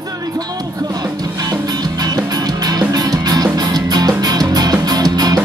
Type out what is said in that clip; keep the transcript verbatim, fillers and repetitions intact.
Kezdődik a móka!